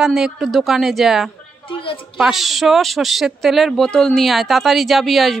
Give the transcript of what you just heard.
একটু দোকানে যা, 500 সর্ষের তেলের বোতল নিয়ে আয়, তাড়াতাড়ি যাবি আসবি।